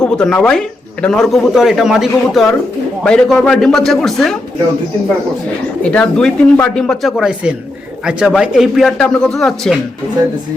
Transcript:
কবুতর না ভাই? এটা নর কবুতর, এটা মাদি কবুতর। বাইরে কয়বার ডিম বাচ্চা করছে? এটা দুই তিনবার করছে। এটা 2-3 বার ডিম বাচ্চা করাইছেন। আচ্ছা ভাই, এই পেয়ারটা আপনি কত যাচ্ছেন? চাইতেছি।